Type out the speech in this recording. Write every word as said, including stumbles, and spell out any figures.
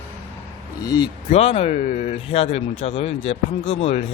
이 교환을 해야 될 문짝을 이제 판금을.